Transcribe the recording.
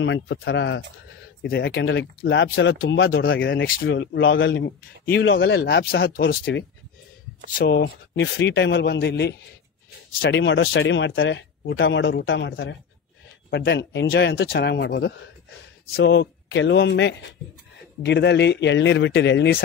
ಮಂಟಪ ಥರ ಇದೆ. ಯಾಕೆಂದರೆ ಲೈಕ್ ಲ್ಯಾಬ್ಸ್ ಎಲ್ಲ ತುಂಬ ದೊಡ್ಡದಾಗಿದೆ. ನೆಕ್ಸ್ಟ್ ವ್ಲಾಗಲ್ಲಿ ನಿಮ್ಗೆ ಈ ವ್ಲಾಗಲ್ಲೇ ಲ್ಯಾಬ್ ಸಹ ತೋರಿಸ್ತೀವಿ. ಸೊ ನೀವು ಫ್ರೀ ಟೈಮಲ್ಲಿ ಬಂದು ಇಲ್ಲಿ ಸ್ಟಡಿ ಮಾಡೋರು ಸ್ಟಡಿ ಮಾಡ್ತಾರೆ, ಊಟ ಮಾಡೋರು ಊಟ ಮಾಡ್ತಾರೆ. But then enjoy ಅಂತೂ ಚೆನ್ನಾಗಿ ಮಾಡ್ಬೋದು. ಸೊ ಕೆಲವೊಮ್ಮೆ ಗಿಡದಲ್ಲಿ ಎಳ್ನೀರು ಬಿಟ್ಟಿದ್ರೆ ಎಳ್ನೀರು.